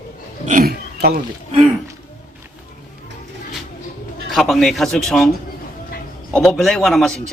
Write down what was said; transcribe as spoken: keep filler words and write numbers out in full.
Khapangni khachuk song obo belai wanama singcha.